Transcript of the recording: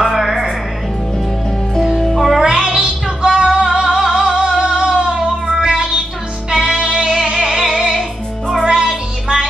Ready to go, ready to stay, ready my